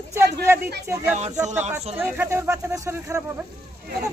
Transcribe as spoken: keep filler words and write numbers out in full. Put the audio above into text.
ধুয়ে দিচ্ছে, যে যত পাচ্ছে খাতে ওর বাচ্চাদের শরীর খারাপ হবে।